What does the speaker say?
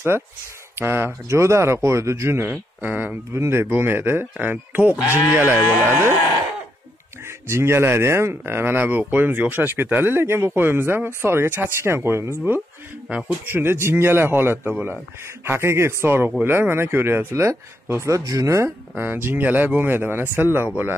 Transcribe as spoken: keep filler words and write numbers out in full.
Jo'dari qo'ydi juni bunday bo'lmaydi. To'q jingalak bo'ladi. Jingalakni ham mana bu qo'yimizga o'xshashib ketadi, lekin bu qo'yimiz ham hisoriga chatishgan qo'yimiz bu. Xuddi shunday jingalak holatda bo'ladi. Haqiqiy hisori qo'ylar mana ko'ryapsizlar, do'stlar, juni jingalak bo'lmaydi, mana silliq bo'ladi.